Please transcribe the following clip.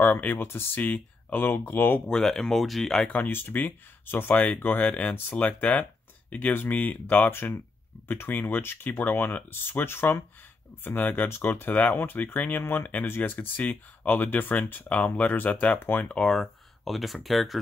I'm able to see a little globe where that emoji icon used to be. So if I go ahead and select that, it gives me the option between which keyboard I want to switch from. And then I just go to that one, to the Ukrainian one. And as you guys can see, all the different letters at that point are, all the different characters.